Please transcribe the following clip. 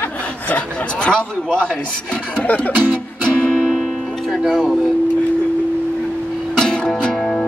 It's probably wise. I'm gonna turn it down a little bit.